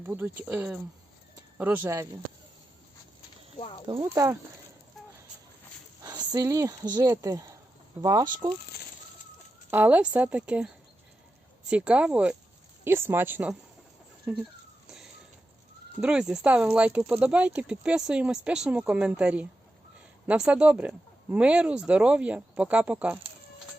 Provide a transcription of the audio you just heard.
Будуть рожеві. Вау. Тому так, в селі жити важко, але все-таки цікаво і смачно. Друзі, ставимо лайки, вподобайки, підписуємось, пишемо коментарі. На все добре. Миру, здоров'я, пока-пока.